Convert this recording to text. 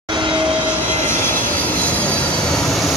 (no speech)